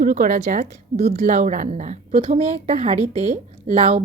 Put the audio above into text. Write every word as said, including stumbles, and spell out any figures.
শুরু করা যাক দুধ লাউ রান্না। প্রথমে একটা হাঁড়িতে লাউ।